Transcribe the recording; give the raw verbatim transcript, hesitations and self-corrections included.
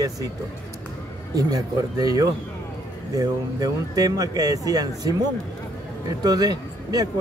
Y me acordé yo de un, de un tema que decían Simón. Entonces me acordé.